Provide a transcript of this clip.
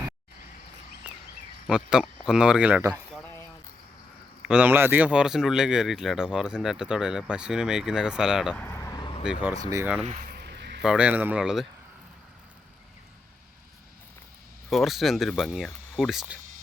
മൊത്തം കൊന്നവർക്കില്ല കേട്ടോ. അപ്പോൾ നമ്മളധികം ഫോറസ്റ്റിന്റെ ഉള്ളിലേക്ക് കയറിയിട്ടില്ല കേട്ടോ. ഫോറസ്റ്റിന്റെ അറ്റത്തോടെയല്ലേ പശുവിനെ മേയ്ക്കുന്നൊക്കെ സ്ഥലമാണ് കേട്ടോ ഈ ഫോറസ്റ്റിന്റെ ഈ കാണുന്നു. അപ്പോൾ അവിടെയാണ് നമ്മളുള്ളത്. ഫോറസ്റ്റിന് എന്തൊരു ഭംഗിയാണ്. ഫുഡിസ്റ്റ്.